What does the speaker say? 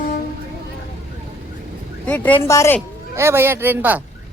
ती ट्रेन पा रे. ए भैया, ट्रेन पा.